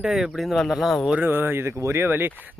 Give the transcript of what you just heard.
இப்படி இருந்து வந்துடலாம். இதுக்கு ஒரே வழி.